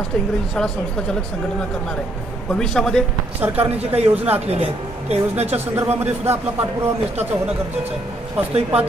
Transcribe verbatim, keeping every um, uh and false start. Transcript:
इंग्रजी शाळा संस्थाचालक संघटना करणार आहे. भविष्यामध्ये सरकारने जे काही योजना आखलेल्या आहेत त्या योजनेच्या संदर्भामध्ये सुद्धा आपला पाठपुरावा मेस्टाचा होणं गरजेचं आहे. वास्तविक पाहता.